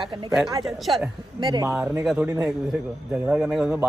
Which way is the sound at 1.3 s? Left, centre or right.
Centre.